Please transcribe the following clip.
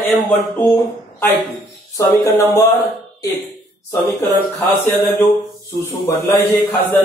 M12 I2. સમીકરણ number 1. સમીકરણ ખાસ યાદ રાખજો, શું શું બદલાય છે ખાસ.